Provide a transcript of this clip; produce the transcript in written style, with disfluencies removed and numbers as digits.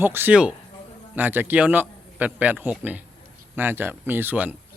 6 ซิ้ว น่าจะเกี่ยวเนาะ886 นี่ น่าจะมีส่วน